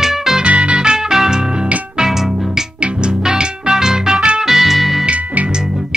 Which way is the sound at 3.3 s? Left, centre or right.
Right.